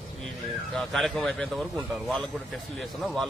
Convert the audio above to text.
ఈ కార్యక్రమం అయిపోయేంత వరకు ఉంటారు. వాళ్ళకు కూడా టెస్టులు చేస్తున్నాం. వాళ్ళు.